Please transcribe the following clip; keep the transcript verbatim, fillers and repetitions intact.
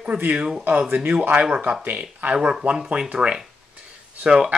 Review of the new iWork update, iWork one point three. So